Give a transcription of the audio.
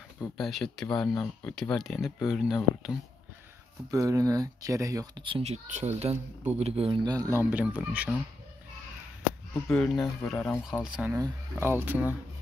Bu bəlkə divarına, divar deyəndə böyrünə vurdum. Bu böyrünə gərək yoxdur, çünki çöldən bu biri böyründən lambirin vurmuşam. Bu böyrünə vuraram xalçanı, altına.